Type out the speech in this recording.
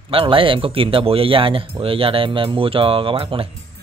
Bác nào lấy em có kèm theo bộ dây da nha, bộ dây da đây em mua cho các bác con này.